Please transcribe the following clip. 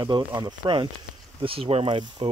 My boat on the front, this is where my boat